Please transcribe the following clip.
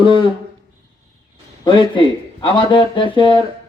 হয়েছে। আমাদের দেশের।